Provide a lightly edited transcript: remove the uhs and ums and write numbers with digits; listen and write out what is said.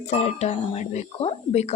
ಥರ ಟರ್ನ್ ಮಾಡಬೇಕು.